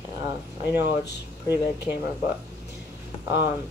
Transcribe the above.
I know it's pretty bad camera, but.